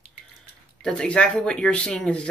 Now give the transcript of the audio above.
That's exactly what you're seeing is